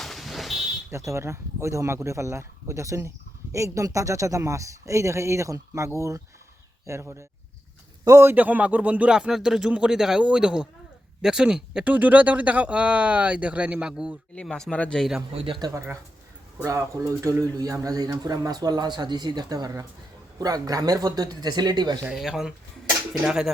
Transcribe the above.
দেখতে পাররা, ওই দেখো মাগুরে পাল্লার, ওই দেখছইন নি? একদম তাজা তাজা মাছ। এই দেখে, এই দেখুন মাগুর। এরপরে ওই দেখো মাগুর বন্ধুরা, আপনাদের জুম করি দেখাই, ওই দেখো, দেখছো নি? একটু জোরে দেখো, দেখাও। এই দেখরানি মাগুর। এই মাছ মারাত যাইরাম, ওই দেখতে পাররা, পুরা কলই টলই লইয়া আমরা যাইরাম, পুরা মাছওয়ালা সাজিছি, দেখতে পাররা, পুরা গ্রামের পদ্ধতিতে সিলেটি ভাষায়। এখন ফিলা খাইতে।